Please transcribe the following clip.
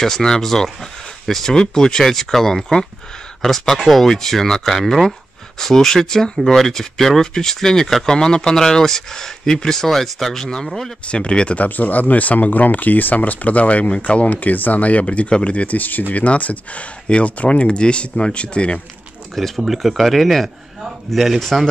Честный обзор. То есть вы получаете колонку, распаковываете ее на камеру, слушаете, говорите в первое впечатление, как вам оно понравилось, и присылаете также нам ролик. Всем привет, это обзор одной из самых громких и самой распродаваемой колонки за ноябрь-декабрь 2019 Eltronic 1004. Республика Карелия для Александра.